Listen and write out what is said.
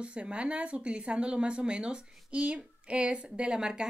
Semanas utilizándolo más o menos y es de la marca